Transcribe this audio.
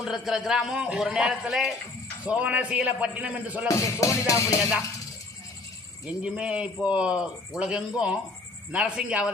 இருக்கிற கிராமம் ஒரு நேரத்தில் சோனசீலப்பட்டினம் என்று சொல்லக்கூடிய சோனிதாபுரி தான். எங்கேயுமே இப்போது உலகெங்கும் நரசிங்க.